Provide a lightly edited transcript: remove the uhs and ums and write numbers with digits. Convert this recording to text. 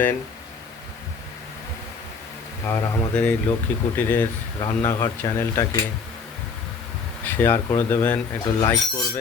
আর আমাদের এই লক্ষ্মী কুটিরের রান্নাঘর চ্যানেলটাকে শেয়ার করে দেবেন, একটু লাইক করবেন।